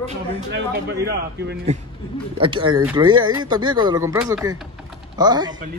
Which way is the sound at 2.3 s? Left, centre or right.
Centre.